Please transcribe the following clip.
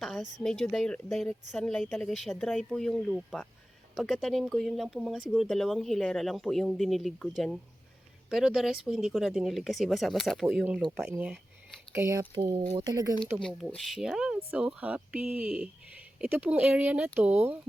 Taas, medyo direct sunlight talaga siya. Dry po yung lupa. Pagkatanim ko, yun lang po mga siguro dalawang hilera lang po yung dinilig ko dyan. Pero the rest po hindi ko na dinilig kasi basa-basa po yung lupa niya. Kaya po talagang tumubo siya. So happy. Ito pong area na to,